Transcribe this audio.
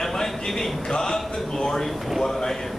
Am I giving God the glory for what I am